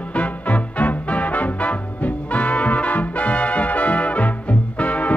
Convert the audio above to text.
(no speech)